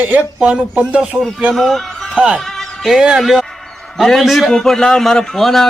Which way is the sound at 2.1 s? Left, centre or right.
Centre.